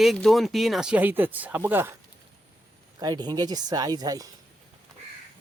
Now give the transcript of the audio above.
1, 2, 3 अशी आहेतच. हा बघा काय ढेंग्याची साईज आहे.